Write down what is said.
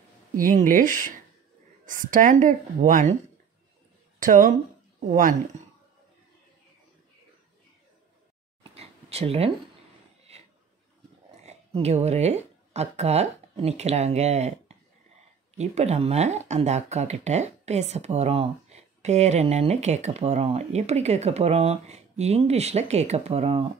English Standard 1, Term 1. Children, இங்கே ஒரு அக்கா நிற்கிறாங்க. இப்போ நம்ம அந்த அக்கா கிட்ட பேச போகிறோம். பேர் என்னன்னு கேட்க போகிறோம். எப்படி கேட்க போகிறோம்? இங்கிலீஷில் கேட்க போகிறோம்.